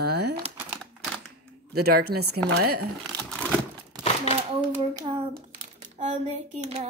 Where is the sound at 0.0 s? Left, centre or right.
Right.